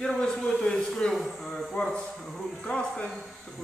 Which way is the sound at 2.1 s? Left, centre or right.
Centre.